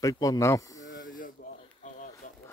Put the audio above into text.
Big one now. Yeah, but I like that one.